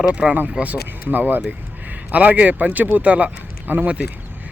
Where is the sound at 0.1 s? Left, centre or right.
Right.